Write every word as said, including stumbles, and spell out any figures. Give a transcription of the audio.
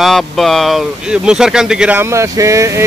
মুসারকান্দি গ্রাম, সে।